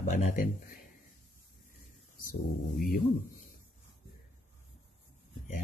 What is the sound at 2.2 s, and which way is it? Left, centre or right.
Speech, left.